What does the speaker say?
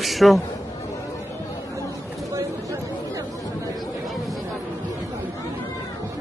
Всё.